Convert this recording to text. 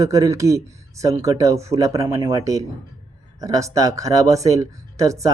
करेल की संकट फुलाप्रमाणे वाटेल. रस्ता खराब असेल तर.